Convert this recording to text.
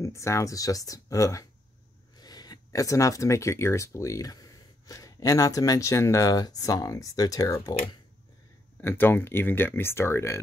Sounds is just, ugh. It's enough to make your ears bleed. And not to mention the songs, they're terrible. And don't even get me started.